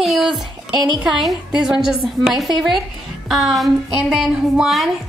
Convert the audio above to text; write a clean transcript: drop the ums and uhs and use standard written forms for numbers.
Use any kind. This one's just my favorite. And then 1